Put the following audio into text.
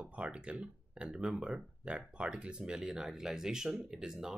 Particle, and remember that particle is merely an idealization. It is not.